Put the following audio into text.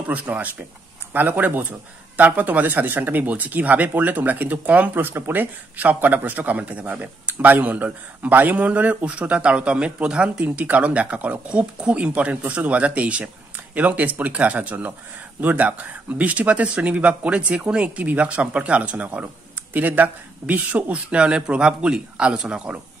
প্রশ্ন আসবে, ভালো করে বোঝো। তারপর তোমাদের সাজেশনটা আমি বলছি কিভাবে পড়লে তোমরা কিন্তু কম প্রশ্ন পড়ে সব কটা প্রশ্ন কমন পেতে পারবে। বায়ুমণ্ডলের উষ্ণতা তারতম্যের প্রধান তিনটি কারণ ব্যাখ্যা করো। খুব খুব ইম্পর্টেন্ট প্রশ্ন 2023-এ এবং টেস্ট পরীক্ষায় আসার জন্য। দুর দাগ, বৃষ্টিপাতের শ্রেণী বিভাগ করে যে কোনো একটি বিভাগ সম্পর্কে আলোচনা করো। তিনের দাগ, বিশ্ব উষ্ণায়নের প্রভাবগুলি আলোচনা করো।